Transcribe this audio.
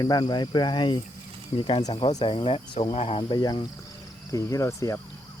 บ้านไว้เพื่อให้มีการสังเคราะห์แสงและส่งอาหารไปยัง กิ่งที่เราเสียบ